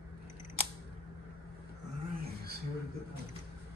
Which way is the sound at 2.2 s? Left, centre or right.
Right.